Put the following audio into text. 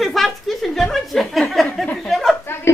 Faci și în genunchi.